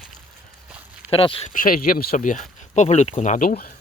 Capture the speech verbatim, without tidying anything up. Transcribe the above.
Teraz przejdziemy sobie powolutku na dół.